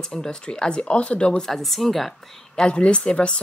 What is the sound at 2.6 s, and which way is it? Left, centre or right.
Speech, left.